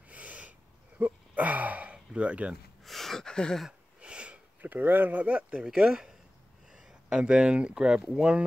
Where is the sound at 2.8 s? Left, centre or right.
Centre.